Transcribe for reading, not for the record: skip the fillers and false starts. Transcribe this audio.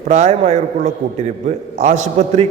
പ്രായമായവർക്കുള്ള കൂട്ടിരിപ്പ്, ആശുപത്രി.